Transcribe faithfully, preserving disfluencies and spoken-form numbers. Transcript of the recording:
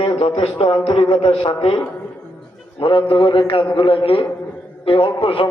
যথেষ্ট আন্তরিকতার সাথে মুরাদনগরের কাজগুলোকে এই অল্প সময়।